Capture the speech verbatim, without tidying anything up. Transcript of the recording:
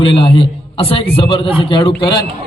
आहे. असा एक जबरदस्त खेळाडू करण.